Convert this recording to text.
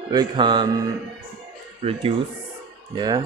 We can reduce, yeah.